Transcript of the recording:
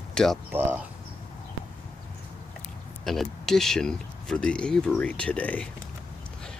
Up an addition for the aviary today.